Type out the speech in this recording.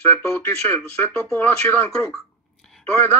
Sve to utiče, sve to povlači jedan krug. To je.